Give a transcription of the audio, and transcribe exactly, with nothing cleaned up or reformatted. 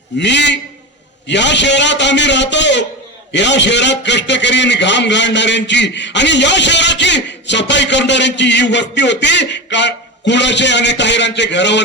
मी या शहरात आम्ही राहतो, या शहरात कष्टकरी आणि घाम गाळणाऱ्यांची आणि या शहराची सफाई करणाऱ्यांची ही वस्ती होती का कुडाचे आणि टायरांचे घरावर.